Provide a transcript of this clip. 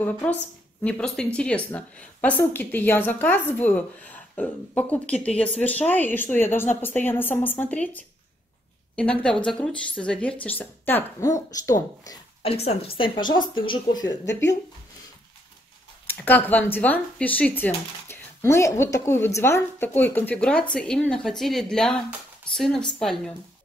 Вопрос, мне просто интересно. Посылки-то я заказываю, покупки-то я совершаю, и что, я должна постоянно сама смотреть? Иногда вот закрутишься, завертишься. Так, ну что, Александр, встань, пожалуйста, ты уже кофе допил. Как вам диван? Пишите. Мы вот такой вот диван, такой конфигурации именно хотели для сына в спальню.